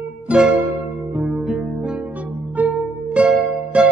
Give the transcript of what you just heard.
(no speech)